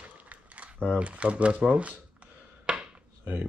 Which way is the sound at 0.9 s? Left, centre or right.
Right.